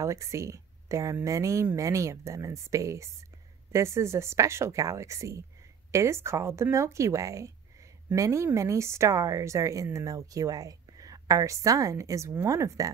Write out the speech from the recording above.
Galaxy. There are many, many of them in space. This is a special galaxy. It is called the Milky Way. Many, many stars are in the Milky Way. Our sun is one of them.